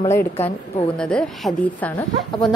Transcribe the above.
നമ്മൾ എടുക്കാൻ പോകുന്നത് ഹദീസാണ്. അപ്പോൾ.